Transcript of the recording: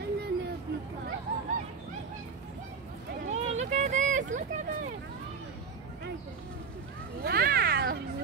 Oh, look at this! Look at this! Wow!